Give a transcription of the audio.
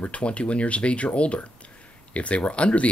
Were 21 years of age or older. If they were under the